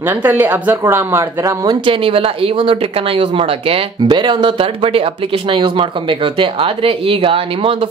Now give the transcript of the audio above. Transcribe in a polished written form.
ನಂತರ ಇಲ್ಲಿ ಅಬ್ಸರ್ವ್ ಕೂಡ ಮಾಡ್ತೀರಾ, ಮುಂಚೆ ನೀವೆಲ್ಲ ಈ ಒಂದು ಟ್ರಿಕ್ ಅನ್ನ ಯೂಸ್ ಮಾಡೋಕೆ ಬೇರೆ ಒಂದು third party application use ಮಾಡ್ಕೊಬೇಕಾಗುತ್ತೆ. ಆದ್ರೆ ಈಗ ನಿಮ್ಮ ಒಂದು